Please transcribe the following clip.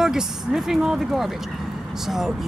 Dog is sniffing all the garbage. So you